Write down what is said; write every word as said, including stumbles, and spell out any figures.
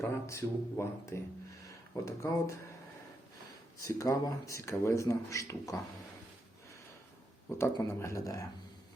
Працювати. Отака от цікава, цікавезна штука. Отак вона виглядає.